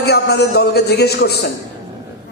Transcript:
কি আপনাদের দলকে জিজ্ঞেস করছেন?